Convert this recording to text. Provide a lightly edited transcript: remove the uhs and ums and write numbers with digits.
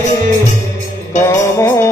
কম।